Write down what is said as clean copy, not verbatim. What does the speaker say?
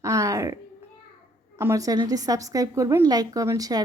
আর আমার চ্যানেলটি সাবস্ক্রাইব করবেন, like, comment, share.